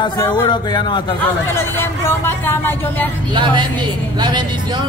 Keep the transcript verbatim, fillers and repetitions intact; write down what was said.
Seguro que ya no va a estar sola. Aunque lo diga en broma, cama, yo me aflijo. La bendi, la bendición.